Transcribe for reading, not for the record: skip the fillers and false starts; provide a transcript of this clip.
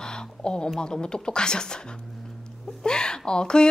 엄마 너무 똑똑하셨어요. 그.